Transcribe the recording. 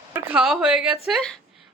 খাওয়া হয়ে গেছে।